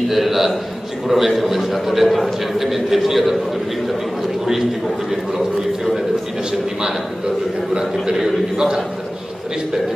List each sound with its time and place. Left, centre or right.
0.1 s a sound: centre
1.0 s a man's voice: centre
7.7 s a man's voice: right